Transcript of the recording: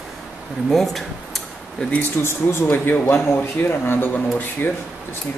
Removed. There are these two screws over here, one over here and another one over here. Just need